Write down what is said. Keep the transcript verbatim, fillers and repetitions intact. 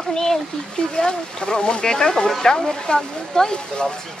គ្នាជីជឿ ថារត់មុនគេទៅក៏រត់ចោល ចោលយើងទៅ ច្រឡំស៊ី។